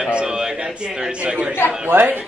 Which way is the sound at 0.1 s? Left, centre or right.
Right.